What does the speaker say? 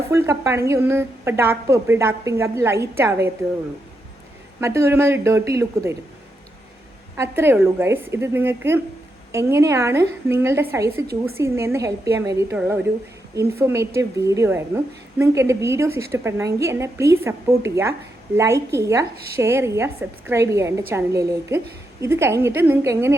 Colourful കപ്പാണെങ്കിൽ ഒന്ന് ഇപ്പോൾ dark purple, dark pink, അത് ലൈറ്റ് ആവത്തേ ഉള്ളൂ. മറ്റേതൊരുമാതിരി ഡേർട്ടി ലുക്ക് തരും. അത്രയേ ഉള്ളൂ ഗൈസ്. ഇത് നിങ്ങൾക്ക് എങ്ങനെയാണ് നിങ്ങളുടെ സൈസ് ചൂസ് ചെയ്യുന്നതെന്ന് ഹെൽപ്പ് ചെയ്യാൻ വേണ്ടിയിട്ടുള്ള ഒരു ഇൻഫോർമേറ്റീവ് വീഡിയോ ആയിരുന്നു. നിങ്ങൾക്ക് എന്റെ വീഡിയോസ് ഇഷ്ടപ്പെടണമെങ്കിൽ എന്നെ പ്ലീസ് സപ്പോർട്ട് ചെയ്യുക, ലൈക്ക് ചെയ്യുക, ഷെയർ ചെയ്യുക, സബ്സ്ക്രൈബ് ചെയ്യുക എന്റെ ചാനലിലേക്ക്. ഇത് കഴിഞ്ഞിട്ട് നിങ്ങൾക്ക് എങ്ങനെ